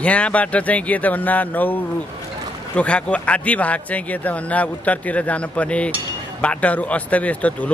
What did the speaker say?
यहाँबाट चाहिँ के त भन्दा 9 टोखाको आधी भाग चाहिँ के त भन्दा उत्तरतिर जानुपर्ने बाटाहरू अस्तव्यस्त धुलो।